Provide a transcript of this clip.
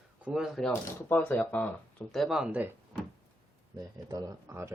궁금해서 그냥 톱밥에서 약간 좀 떼봤는데, 네, 일단은 알을.